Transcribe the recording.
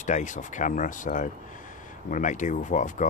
Dace off camera, so I'm going to make do with what I've got.